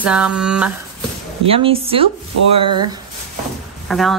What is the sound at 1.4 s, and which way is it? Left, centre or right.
A woman's voice, centre.